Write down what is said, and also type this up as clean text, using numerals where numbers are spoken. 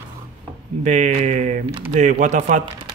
De WTF.